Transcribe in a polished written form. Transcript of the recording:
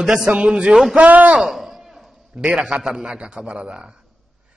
اودس مونځ یې وکړو، ډېره خطرناکه خبره ده.